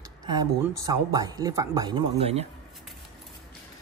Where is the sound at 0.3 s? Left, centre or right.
Centre.